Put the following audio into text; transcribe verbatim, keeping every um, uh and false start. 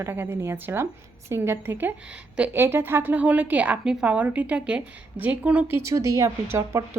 টাকা দিয়ে নিয়েছিলাম সিঙ্গার থেকে। তো এটা থাকলে হলে কি আপনি পাউরুটিটাকে যে কোনো কিছু দিয়ে আপনি চটপট।